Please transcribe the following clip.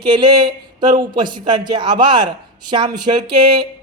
केले, तर उपस्थितांचे आभार श्याम शेळके.